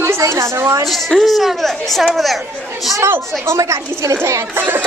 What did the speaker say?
You say another one? Just stand over there. Stand over there. Oh, oh my God, he's going to dance.